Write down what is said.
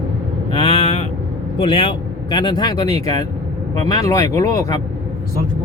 พูดแล้วการเดินทางตอนนี้ก็ประมาณ100กว่าโลครับ 2 ชั่วโมง